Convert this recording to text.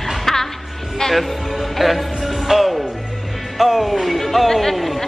I S S O O O.